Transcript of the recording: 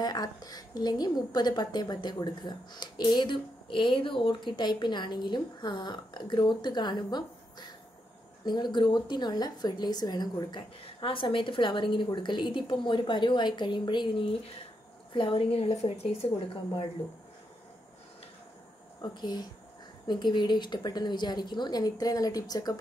ഇല്ലെങ്കിൽ 30-10-10 കൊടുക്കുക. ഏത് ഓർക്കിഡ് ടൈപ്പിനാണെങ്കിലും ഗ്രോത്ത് കാണുമ്പം നിങ്ങൾ ഗ്രോത്തിനുള്ള ഫെർട്ടിലൈസർ വേണം കൊടുക്കാൻ. ആ സമയത്ത് ഫ്ലവറിങ്ങിന് കൊടുക്കൽ. ഇതിപ്പം ഒരു പരുവായി കഴിയുമ്പോഴേ ഇതിന് ഈ ഫ്ലവറിങ്ങിനുള്ള ഫെർട്ടിലൈസർ കൊടുക്കാൻ പാടുള്ളൂ. ഓക്കെ, നിങ്ങൾക്ക് വീഡിയോ ഇഷ്ടപ്പെട്ടെന്ന് വിചാരിക്കുന്നു. ഞാൻ ഇത്രയും നല്ല ടിപ്സൊക്കെ.